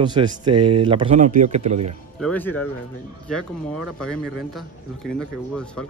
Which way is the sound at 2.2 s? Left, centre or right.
Centre.